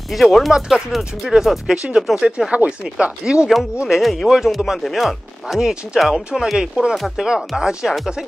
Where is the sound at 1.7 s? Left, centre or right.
Centre.